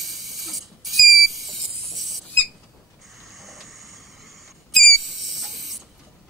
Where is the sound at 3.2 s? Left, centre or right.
Centre.